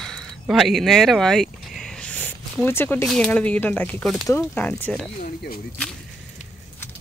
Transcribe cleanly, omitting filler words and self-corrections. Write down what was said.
വൈകുന്നേരമായി. പൂച്ചക്കുട്ടിക്ക് ഞങ്ങൾ വീടുണ്ടാക്കി കൊടുത്തു, കാണിച്ചു തരാം.